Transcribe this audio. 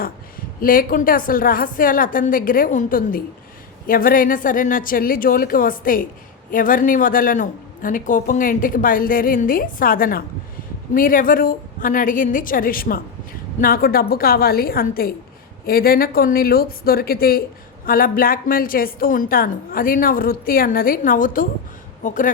లేకుంటే అసలు రహస్యాలు అతని దగ్గరే ఉంటుంది. ఎవరైనా సరే నా చెల్లి జోలికి వస్తే ఎవరిని వదలను అని కోపంగా ఇంటికి బయలుదేరింది సాధన. మీరెవరు అని అడిగింది చరిష్మా. నాకు డబ్బు కావాలి అంతే. ఏదైనా కొన్ని లూప్స్ దొరికితే అలా బ్లాక్మెయిల్ చేస్తూ ఉంటాను. అది నా వృత్తి అన్నది నవ్వుతూ. ఒక.